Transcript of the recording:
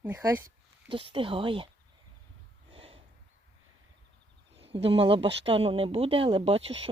Нехай достигає. Думала, баштану не буде, але бачу, що